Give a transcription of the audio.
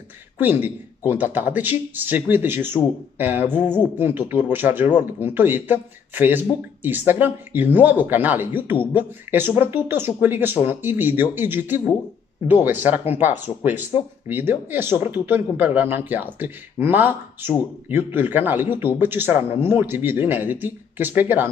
Quindi contattateci, seguiteci su www.turbochargerworld.it, Facebook, Instagram, il nuovo canale YouTube e soprattutto su quelli che sono i video IGTV, dove sarà comparso questo video e soprattutto ne compariranno anche altri, ma su il canale YouTube ci saranno molti video inediti che spiegheranno